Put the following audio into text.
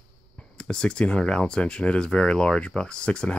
A 1600 ounce engine. It is very large, about 6.5